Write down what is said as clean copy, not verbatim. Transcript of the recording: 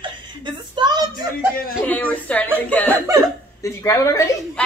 Is it stopped? Do it again. Okay, we're starting again. Did you grab it already?